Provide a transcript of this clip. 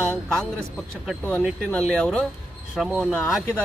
ಕಾಂಗ್ರೆಸ್ ಪಕ್ಷ ಕಟ್ಟುವ ನಿಟ್ಟಿನಲ್ಲಿ ಅವರು ಶ್ರಮವನ್ನು ಹಾಕಿದ್ದಾರೆ.